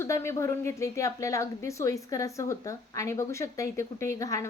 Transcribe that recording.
सुद्धा मी भरून घेतले, इथे आपल्याला अगदी सोयीस्कर असं होतं. आणि बघू शकता इथे कुठेही घाण.